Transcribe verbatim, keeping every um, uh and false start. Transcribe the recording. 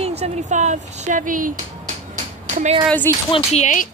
seventy-five Chevy Camaro Z twenty-eight.